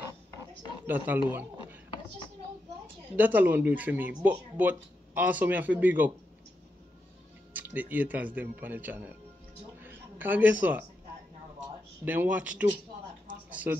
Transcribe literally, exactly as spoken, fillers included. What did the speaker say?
That alone. That alone do it for me. But but also me have to big up the haters them on the channel. Cause guess what? Them watch too. So.